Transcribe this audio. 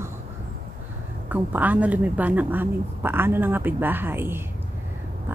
Kung paano lumiban ng aming, paano ng kapitbahay.